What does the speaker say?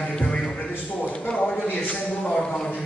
Anche più o meno pretestuose, però voglio dire, essendo un organo.